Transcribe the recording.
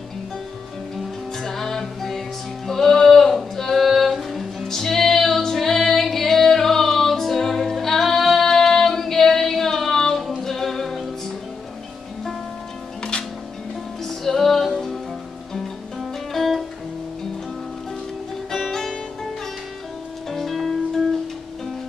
Time makes you older. Children get older. I'm getting older too. So.